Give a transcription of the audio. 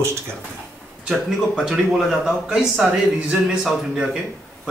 Roast करते हैं। चटनी को पचड़ी बोला जाता है। कई सारे रीजन में साउथ इंडिया के।